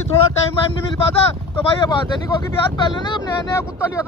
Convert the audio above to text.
थोड़ा टाइम वाइम नहीं मिल पाता, तो भाई ये बात है नहीं क्योंकि यार पहले ना जब नया नया कुत्ता लिया।